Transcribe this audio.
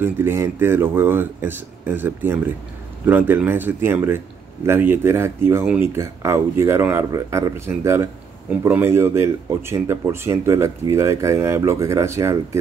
Inteligentes de los juegos en septiembre. Durante el mes de septiembre, las billeteras activas únicas AU llegaron a representar un promedio del 80% de la actividad de cadena de bloques gracias al